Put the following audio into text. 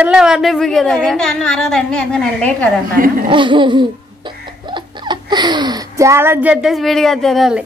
అన్నం అరగదండి, ఎందుకంటే నేను లేట్ కదా. చాలా జట్టు స్పీడ్గా తినాలి.